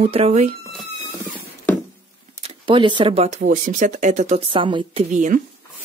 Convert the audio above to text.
Полисорбат 80, это тот самый твин.